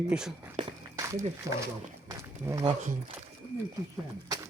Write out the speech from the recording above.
Pisze. Tak jak tam. No właśnie. Nie ciśniemy.